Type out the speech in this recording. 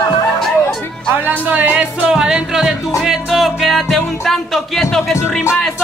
Hablando de eso, adentro de tu gueto, quédate un tanto quieto que tu rima es.